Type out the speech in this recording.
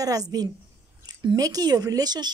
That has been making your relationship.